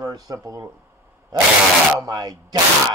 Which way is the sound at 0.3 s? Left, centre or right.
Right.